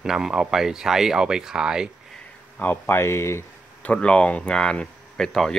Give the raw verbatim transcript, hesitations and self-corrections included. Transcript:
นำเอาไปใช้เอาไปขาย เอาไป ทดลองงานไปต่อย